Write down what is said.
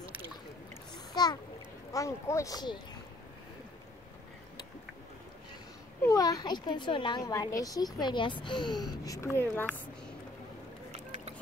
So, und Gucci. Uah, ich bin so langweilig. Ich will jetzt spielen was.